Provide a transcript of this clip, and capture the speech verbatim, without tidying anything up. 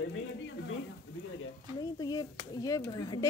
नहीं तो ये ये हटे।